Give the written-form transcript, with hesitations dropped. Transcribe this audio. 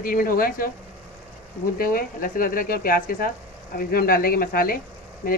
3 minute हो गए इसको भूनते हुए लहसुन अदरक और प्याज के साथ। अब इसमें हम डाल देंगे मसाले। मैंने।